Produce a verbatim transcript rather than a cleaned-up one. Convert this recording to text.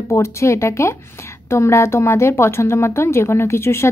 পড়ছে এটাকে। তোমরা তোমাদের পছন্দ মতন যে কোনো কিছুর সাথে।